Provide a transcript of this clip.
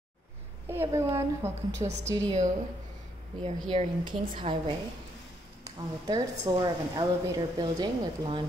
Hey everyone, welcome to a studio. We are here in Kingshighway on the third floor of an elevator building with laundry.